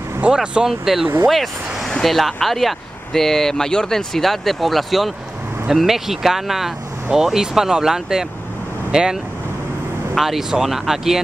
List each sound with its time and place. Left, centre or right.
0.2 s speech: centre
0.7 s speech: centre